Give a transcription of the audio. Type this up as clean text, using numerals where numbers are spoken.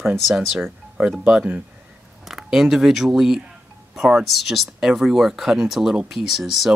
sensor or the button. Individually, parts just everywhere cut into little pieces. So